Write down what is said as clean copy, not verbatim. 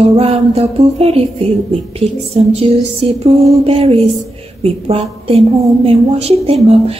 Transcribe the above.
Around the blueberry field, we picked some juicy blueberries. We brought them home and washed them up.